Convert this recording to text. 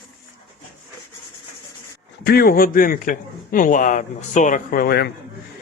Півгодинки. Ну ладно, 40 хвилин.